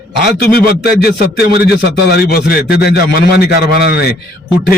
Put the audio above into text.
आज तुम्ही बघतायत, जे सत्तेमध्ये जे सत्ताधारी बसले ते त्यांच्या मनमानी कारभाराने कुठे.